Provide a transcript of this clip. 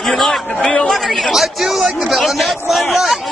You like the bill? I do like the bill, and that's my right.